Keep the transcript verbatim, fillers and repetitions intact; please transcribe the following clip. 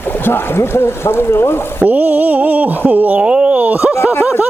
자, 이렇게 해서 잡으면 오오오오.